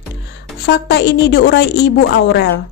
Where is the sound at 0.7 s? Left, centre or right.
Left.